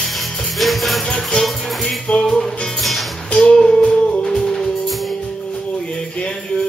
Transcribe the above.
Because I told you before. Oh, you can't do.